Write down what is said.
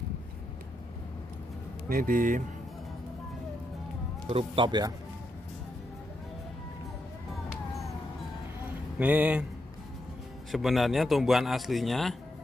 Ini di rooftop ya. Ini sebenarnya tumbuhan aslinya.